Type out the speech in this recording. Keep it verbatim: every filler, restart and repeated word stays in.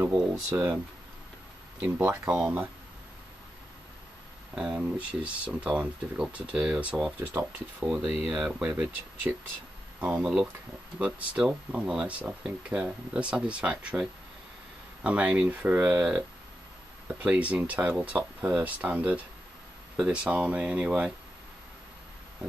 Nobles um, in black armour, um, which is sometimes difficult to do, so I've just opted for the uh, weathered chipped armour look, but still, nonetheless, I think uh, they're satisfactory. I'm aiming for a, a pleasing tabletop uh, standard for this army anyway.